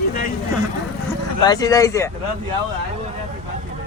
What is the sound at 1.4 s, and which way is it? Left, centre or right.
Speech, centre.